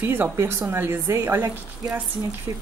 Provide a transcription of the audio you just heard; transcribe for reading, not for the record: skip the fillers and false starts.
Fiz, ó, personalizei, olha aqui que gracinha que ficou.